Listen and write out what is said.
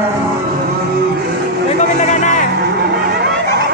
मेरे को भी लगाना है।